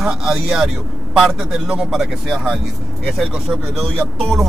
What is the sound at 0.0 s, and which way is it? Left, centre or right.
Speech, centre.